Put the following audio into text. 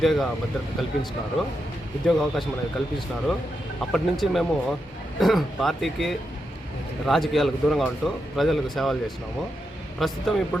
ఉద్యోగ భద్రత కల్పించినారు, ఉద్యోగ అవకాశం అనేది కల్పించినారు. అప్పటి నుంచి మేము పార్టీకి రాజకీయాలకు దూరంగా ఉంటూ ప్రజలకు సేవలు చేసినాము. ప్రస్తుతం ఇప్పుడు.